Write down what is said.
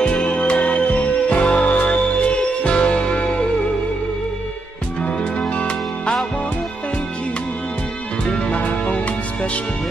I wanna thank you in my own special way.